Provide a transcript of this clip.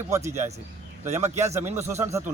પહોંચી જાય છે. તો એમાં ક્યાં જમીનમાં શોષણ થતું.